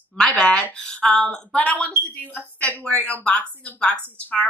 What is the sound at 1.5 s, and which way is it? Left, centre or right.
Speech, left.